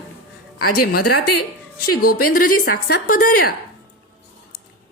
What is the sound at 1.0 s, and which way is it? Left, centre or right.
Speech, left.